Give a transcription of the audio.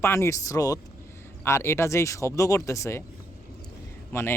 পানির স্রোত, আর এটা যেই শব্দ করতেছে, মানে।